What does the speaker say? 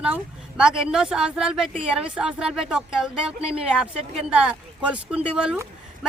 మాకు ఎన్నో సంవత్సరాలు పెట్టి 20 సంవత్సరాలు పెట్టి ఒక దేవతని మేము యాప్ సెట్ కింద కొలుసుకుంటే వాళ్ళు.